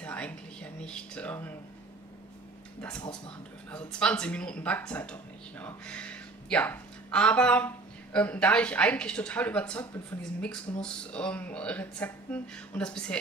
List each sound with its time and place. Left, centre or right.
0.0 s speech: centre
3.7 s speech: centre